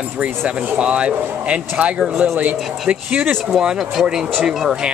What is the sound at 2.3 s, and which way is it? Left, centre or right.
Speech, right.